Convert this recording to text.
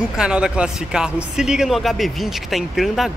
Do canal da Classificarro, se liga no HB20 que tá entrando agora.